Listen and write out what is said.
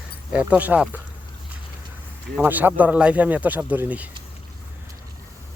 এত সাপ, আমার সাপ ধরার লাইফে আমি এত সাপ ধরিনি।